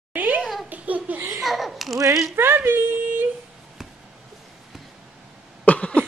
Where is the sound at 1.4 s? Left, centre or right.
Centre.